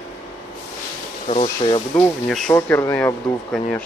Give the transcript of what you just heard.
Хороший обдув, не шокерный обдув, конечно.